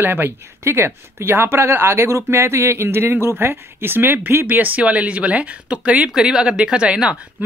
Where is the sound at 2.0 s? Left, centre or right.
Right.